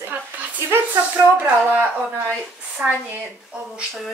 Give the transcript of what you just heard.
I već sam probrala onaj Sanje, ovo što joj